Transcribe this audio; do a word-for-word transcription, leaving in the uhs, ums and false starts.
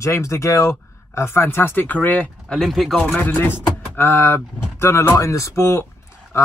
James DeGale, a fantastic career, Olympic gold medalist, uh, done a lot in the sport.